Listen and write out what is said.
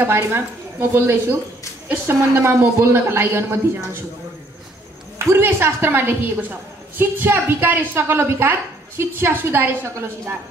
बारेमा म बोल्दैछु। यस सम्बन्धमा म बोल्नका लागि अनुमति चाहन्छु। पूर्वीय शास्त्रमा लेखिएको छ, शिक्षा विकारे सकल विकार, शिक्षा सुधारे सकल सुधार।